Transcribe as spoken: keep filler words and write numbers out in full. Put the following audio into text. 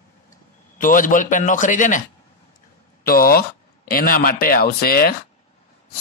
તો જ બોલપેન ન ખરીદે ને. તો એના માટે આવશે.